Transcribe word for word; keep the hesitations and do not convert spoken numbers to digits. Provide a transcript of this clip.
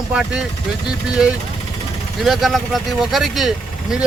Party, SDPI విలేకరులకు ప్రతి ఒక్కరికి మీడియా.